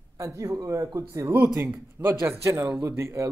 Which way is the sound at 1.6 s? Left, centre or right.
Right.